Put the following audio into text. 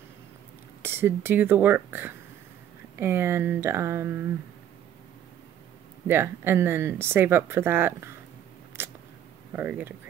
To do the work, and yeah, and then save up for that or get a